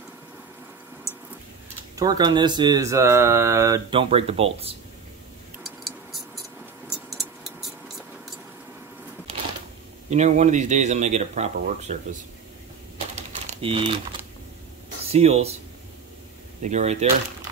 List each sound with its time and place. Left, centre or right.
2.0 s speech: centre
5.6 s tick-tock: centre
6.9 s a sound: centre
10.0 s speech: right
12.9 s typing: centre
15.0 s speech: centre
16.6 s speech: right